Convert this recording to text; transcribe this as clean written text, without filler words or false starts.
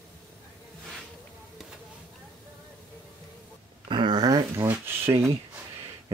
Alright, let's see.